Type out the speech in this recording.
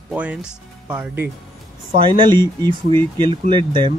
points per day. Finally, if we calculate them,